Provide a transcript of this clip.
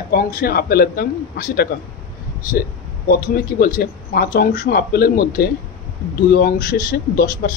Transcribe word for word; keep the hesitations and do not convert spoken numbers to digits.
এক অংশে আপেলের দাম আশি টাকা। সে প্রথমে কি বলছে, পাঁচ অংশ আপেলের মধ্যে দুই অংশে সে দশ পার্সেন্ট।